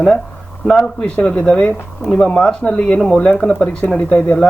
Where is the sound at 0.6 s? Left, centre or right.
Centre.